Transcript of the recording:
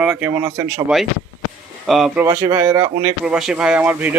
আপনারা কেমন আছেন সবাই? প্রবাসী ভাইয়েরা, অনেক প্রবাসী ভাই আমার ভিডিও।